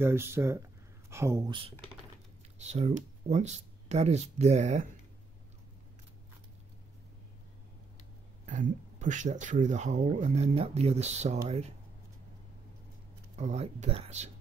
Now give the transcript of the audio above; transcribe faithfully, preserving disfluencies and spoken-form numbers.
Those uh, holes. So once that is there, and push that through the hole and then up the other side like that.